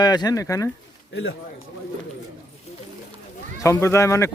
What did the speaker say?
আছেন এখানে? সম্প্রদায় মানে?